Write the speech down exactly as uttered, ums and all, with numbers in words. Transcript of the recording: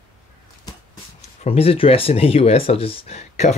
From his address in the U S, I'll just cover.